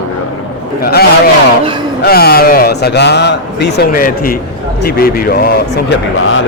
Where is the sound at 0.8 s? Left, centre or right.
Left.